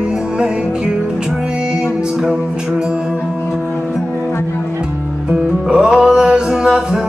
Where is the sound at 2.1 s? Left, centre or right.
Centre.